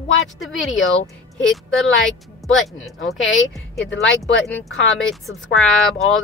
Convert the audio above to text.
Watch the video, hit the like button, okay? Hit the like button, comment, subscribe, all.